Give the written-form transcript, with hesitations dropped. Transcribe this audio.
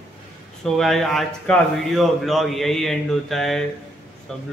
So guys आज का video blog यही एंड होता है। सब।